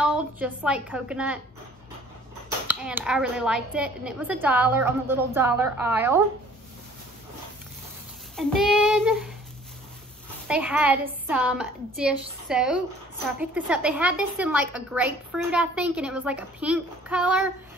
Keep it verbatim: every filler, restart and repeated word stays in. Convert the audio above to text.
Just like coconut. And I really liked it. And it was a dollar on the little dollar aisle. And then they had some dish soap. So I picked this up. They had this in like a grapefruit, I think, and it was like a pink color.